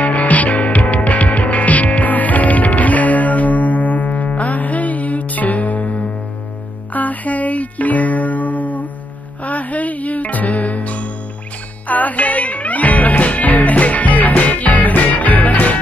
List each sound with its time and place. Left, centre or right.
0.0 s music: left